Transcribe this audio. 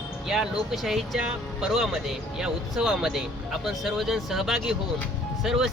या लोकशाहीच्या पर्वामध्ये, या उत्सवामध्ये आपण सर्वजण सहभागी होऊन सर्व.